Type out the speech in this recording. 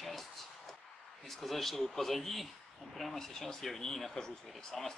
Часть, не сказать, чтобы позади, но прямо сейчас я в ней нахожусь, в этой самой.